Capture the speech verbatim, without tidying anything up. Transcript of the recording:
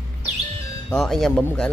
Đó, anh em bấm một cái.